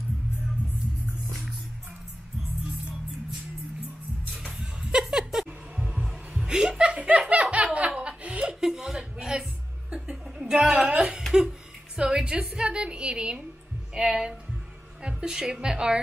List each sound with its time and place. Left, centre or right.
4.3 s music: centre
5.9 s music: right
6.5 s chuckle: centre
6.9 s laughter: right
7.5 s chuckle: right
12.0 s a woman's voice: centre